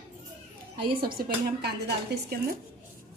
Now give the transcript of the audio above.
आइए सबसे पहले हम कांदे डालते हैं इसके अंदर।